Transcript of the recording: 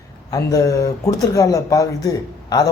அந்த கொடுத்துருக்கால இது அதை.